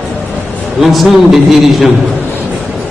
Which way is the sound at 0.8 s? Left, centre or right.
Centre.